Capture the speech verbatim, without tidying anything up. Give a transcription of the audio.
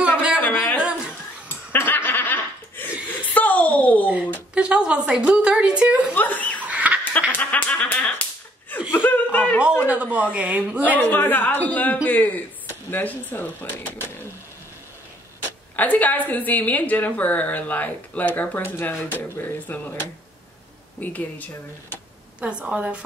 Over there. Sold. Bitch, I was about to say Blue thirty-two. Blue thirty-two. A whole nother ball game. Literally. Oh my god, I love it. That's just so funny, man. As you guys can see, me and Jennifer are like, like our personalities are very similar. We get each other. That's all that.